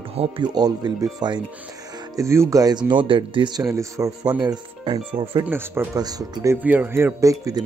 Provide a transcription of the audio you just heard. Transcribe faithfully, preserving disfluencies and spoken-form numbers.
Hope you all will be fine. As you guys know that this channel is for fun and for fitness purpose, so today we are here back with